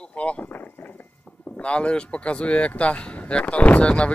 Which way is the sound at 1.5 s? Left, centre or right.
Left.